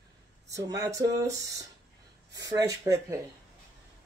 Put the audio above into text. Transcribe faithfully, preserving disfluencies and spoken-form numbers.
Tomatoes, fresh pepper.